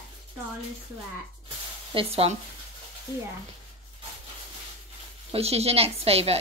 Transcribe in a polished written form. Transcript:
Dinosaur Rex. This one? Yeah. Which is your next favourite?